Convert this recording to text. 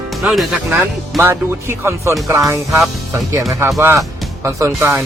นอกเหนือจากนั้นมาดูที่คอนโซลกลางครับ สังเกตไหมครับว่าคอนโซลกลาง